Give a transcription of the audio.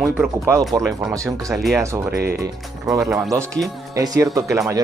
Muy preocupado por la información que salía sobre Robert Lewandowski. Es cierto que la mayor